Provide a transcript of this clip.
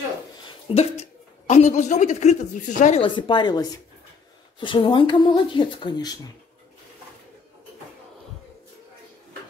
Да оно должно быть открыто, все жарилось и парилось. Слушай, ну Анька молодец, конечно.